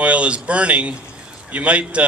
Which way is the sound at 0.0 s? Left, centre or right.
Right.